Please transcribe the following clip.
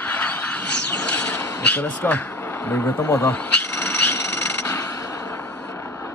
Ok, let's go. Mình về top 1 rồi.